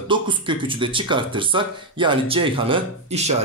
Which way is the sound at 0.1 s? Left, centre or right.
Centre.